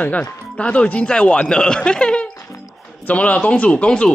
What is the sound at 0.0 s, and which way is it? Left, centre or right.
Speech, left.